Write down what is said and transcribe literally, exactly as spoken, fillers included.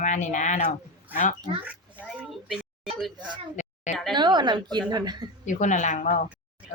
มาณนี้นะเนาะเนาะ เป็นพื้นก็ เนาะน้ำกินเท่านั้น อยู่คนละหลังบ่?